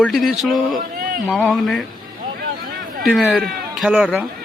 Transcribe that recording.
গোলটি দিয়েছিল মামা ভাগ্নে টিমের খেলোয়াড়রা।